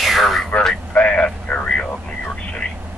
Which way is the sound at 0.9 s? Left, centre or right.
Left.